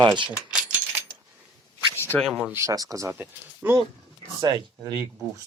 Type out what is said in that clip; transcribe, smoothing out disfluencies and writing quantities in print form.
Далі. Що я можу ще сказати? Ну, цей рік був.